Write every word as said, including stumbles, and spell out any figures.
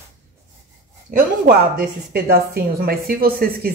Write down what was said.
Eu não guardo esses pedacinhos, mas se vocês quiserem,